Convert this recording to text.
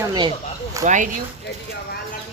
અમે તો આવી રહ્યું.